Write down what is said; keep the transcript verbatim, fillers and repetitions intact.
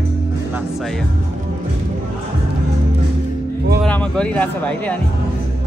ल सही हो। पोखरामा गरिरहेछ भाइले अनि।